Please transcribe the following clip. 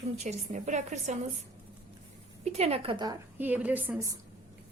Bunun içerisine bırakırsanız bitene kadar yiyebilirsiniz.